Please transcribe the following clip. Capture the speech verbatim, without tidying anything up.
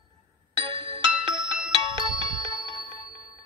(no speech)